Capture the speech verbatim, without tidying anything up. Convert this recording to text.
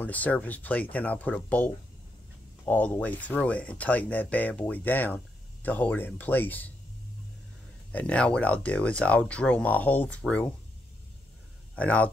On the surface plate, then I'll put a bolt all the way through it and tighten that bad boy down to hold it in place. And now what I'll do is I'll drill my hole through, and I'll